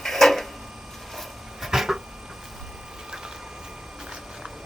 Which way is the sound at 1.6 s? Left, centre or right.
Centre.